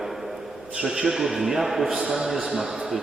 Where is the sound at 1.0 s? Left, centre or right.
Centre.